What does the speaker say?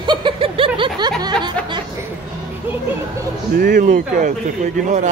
Ih, Lucas, você foi ignorado.